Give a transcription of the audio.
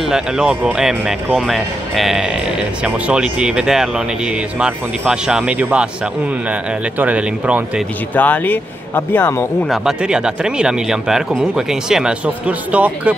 Logo M, come siamo soliti vederlo negli smartphone di fascia medio-bassa, un lettore delle impronte digitali. Abbiamo una batteria da 3000 mAh comunque, che insieme al software stock.